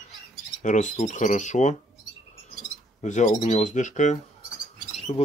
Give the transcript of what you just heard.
Растут хорошо. Взял гнездышко, чтобы